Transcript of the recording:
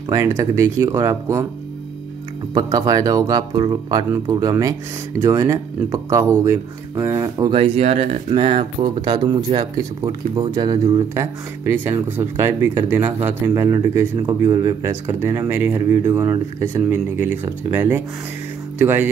वो एंड तक देखिए और आपको पक्का फ़ायदा होगा, आप पार्टनर प्रोग्राम में ज्वाइन पक्का हो गए। और गाइस यार मैं आपको बता दूं, मुझे आपके सपोर्ट की बहुत ज़्यादा ज़रूरत है। प्लीज़ चैनल को सब्सक्राइब भी कर देना, साथ में बेल नोटिफिकेशन को भी ऑल पे प्रेस कर देना मेरी हर वीडियो का नोटिफिकेशन मिलने के लिए सबसे पहले। तो गाइस।